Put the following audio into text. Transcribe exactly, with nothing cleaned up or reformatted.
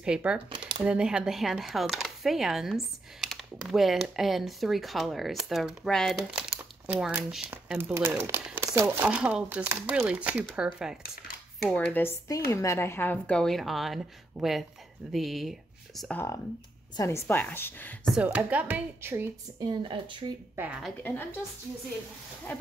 Paper. And then they had the handheld fans with in three colors, the red, orange, and blue. So all just really too perfect for this theme that I have going on with the um, Sunny Splash. So I've got my treats in a treat bag, and I'm just using, I